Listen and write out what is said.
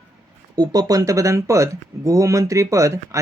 उपपंतप्रधानपद, गृहमंत्रीपद.